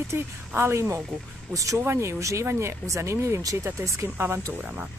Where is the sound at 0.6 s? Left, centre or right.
Right.